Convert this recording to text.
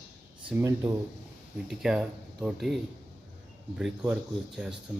Cement ఇటుక తోటి brick work చేస్తున్నారు.